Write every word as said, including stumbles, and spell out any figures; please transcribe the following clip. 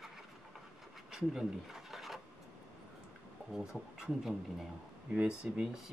충전기, 고속 충전기네요. 유에스비.